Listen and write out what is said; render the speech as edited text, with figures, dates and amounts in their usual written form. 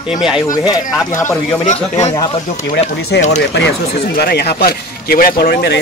में आए हुए हैं। आप यहाँ पर वीडियो में देख सकते हो, यहाँ पर जो केवड़िया पुलिस है और व्यापारी एसोसिएशन द्वारा यहाँ पर केवड़िया कॉलोनी में।